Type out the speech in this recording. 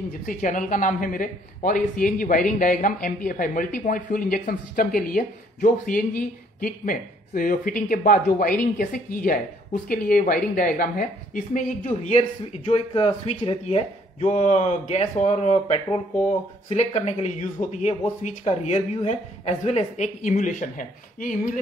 Gypsy channel का नाम है मेरे। और ये CNG wiring diagram MPFI multi point fuel injection system के लिए जो CNG kit में फिटिंग के बाद जो वायरिंग कैसे की जाए उसके लिए वायरिंग डायग्राम है। इसमें एक जो रियर जो एक स्विच रहती है जो गैस और पेट्रोल को सिलेक्ट करने के लिए यूज होती है, वो स्विच का रियर व्यू है, as well as एक इम्यूलेशन है। ये इम्यूलेशन।